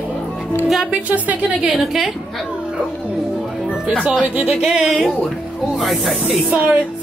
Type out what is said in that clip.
Got pictures taken again, okay? Hello. Repeat what we did again. Oh, all right, I see. Sorry.